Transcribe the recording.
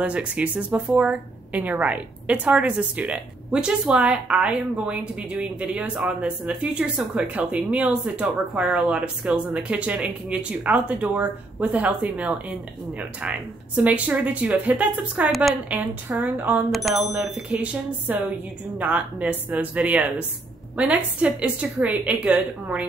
Those excuses before, and you're right. It's hard as a student, which is why I am going to be doing videos on this in the future, some quick healthy meals that don't require a lot of skills in the kitchen and can get you out the door with a healthy meal in no time. So make sure that you have hit that subscribe button and turned on the bell notifications so you do not miss those videos. My next tip is to create a good morning